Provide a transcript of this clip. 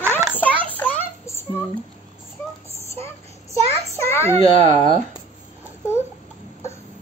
Iya.